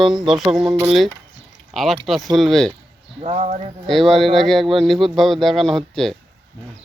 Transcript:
দর্শক মণ্ডলী, আর একটা চলবে। এবার এটাকে একবার নিখুঁতভাবে দেখানো হচ্ছে।